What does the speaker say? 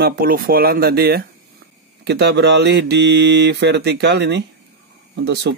50 volan tadi ya. Kita beralih di vertikal ini untuk.